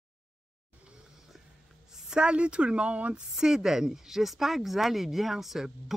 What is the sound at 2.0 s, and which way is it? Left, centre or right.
Speech, centre.